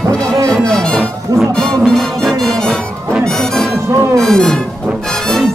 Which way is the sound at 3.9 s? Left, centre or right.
Right.